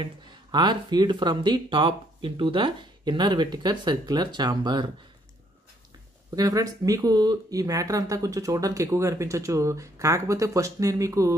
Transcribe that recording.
Are feed from the top into the inner vertical circular chamber. Okay friends, మీకు ఈ matter అంతా కొంచెం చూడడానికి ఎక్కువగా అనిపించవచ్చు. కాకపోతే ఫస్ట్ నేను మీకు